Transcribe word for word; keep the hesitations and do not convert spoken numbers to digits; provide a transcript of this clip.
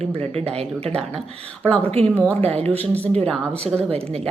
Blood diluted ആണ്. അപ്പോൾ അവർക്ക് ഇനി മോർ ഡയലൂഷൻസിൻ്റെ ഒരു ആവശ്യകത വരുന്നില്ല.